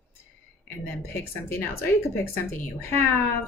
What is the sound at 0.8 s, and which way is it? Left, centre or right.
Speech, left.